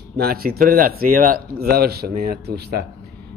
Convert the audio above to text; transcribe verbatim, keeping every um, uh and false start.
Znači, tvrda crijeva, završeno, nema tu šta.